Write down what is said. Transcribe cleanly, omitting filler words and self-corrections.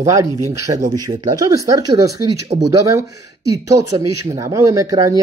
Większego wyświetlacza, wystarczy rozchylić obudowę i to, co mieliśmy na małym ekranie,